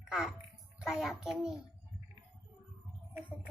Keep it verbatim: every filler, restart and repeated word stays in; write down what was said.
Kayak, kayak gini.